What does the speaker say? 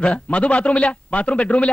Madhu ബാത്റൂമില്ല, bathroom ബെഡ്റൂമില്ല.